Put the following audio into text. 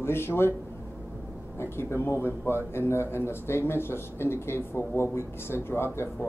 Issue it and keep it moving. But in the statements, just indicate for what we sent you out there for.